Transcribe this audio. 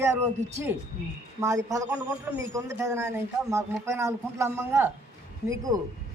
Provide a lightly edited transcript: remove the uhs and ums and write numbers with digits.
ఆర్ఓకి ఇచ్చి మాది 11 గుంటలు మీకు ఉంది పెదనాయన, ఇంకా మాకు 34 గుంటలు అమ్మంగా మీకు.